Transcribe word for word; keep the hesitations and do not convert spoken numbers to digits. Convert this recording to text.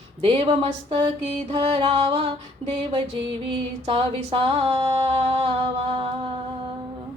देव मस्तकी धरावा, देव जीवीचा विसावा.